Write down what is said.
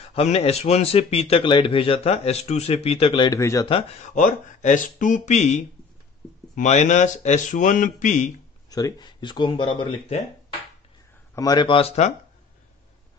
हमने S1 से P तक लाइट भेजा था, S2 से P तक लाइट भेजा था और S2P minus S1P, sorry, इसको हम बराबर लिखते हैं, हमारे पास था।